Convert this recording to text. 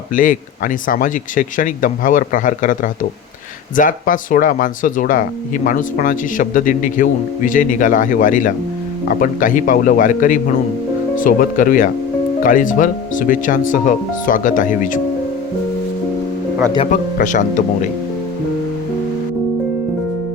लेख आणि सामाजिक शैक्षणिक दंभावर प्रहार करत राहतो. जातपात सोडा, माणसं जोडा ही माणूसपणाची शब्ददिंडी घेऊन विजय निघाला आहे वारीला. आपण काही पावलं वारकरी म्हणून सोबत करूया. काळीजभर शुभेच्छांसह स्वागत आहे विजू. प्राध्यापक प्रशांत मोरे.